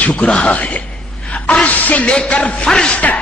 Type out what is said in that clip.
झुक रहा है, अर्श से लेकर फर्श तक।